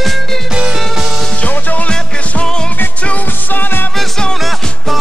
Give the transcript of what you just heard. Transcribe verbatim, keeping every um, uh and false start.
Jojo left his home in Tucson, Arizona.